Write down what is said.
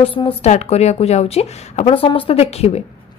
ମୁଁ ଷ୍ଟାର୍ଟ କରିବାକୁ ଯାଉଛି, ଆପଣ ସମସ୍ତେ ଦେଖିବେ।